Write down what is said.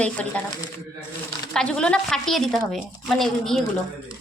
এই করি, দাঁড়াও। কাজুগুলো না ফাটিয়ে দিতে হবে, মানে ইয়েগুলো।